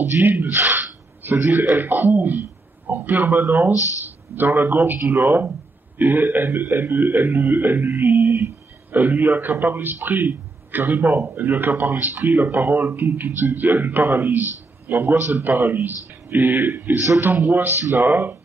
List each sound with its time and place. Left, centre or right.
0.2 s speech: right
3.7 s speech: left
4.4 s speech: right
5.0 s speech: right
5.9 s speech: right
7.8 s speech: right
8.2 s a sound: right
8.9 s a man's voice: right
13.6 s speech: right
14.0 s speech: right